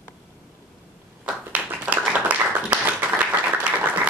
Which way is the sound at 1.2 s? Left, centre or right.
Centre.